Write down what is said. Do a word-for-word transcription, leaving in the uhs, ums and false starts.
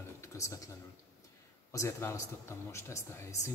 Előtt közvetlenül. Azért választottam most ezt a helyszínt,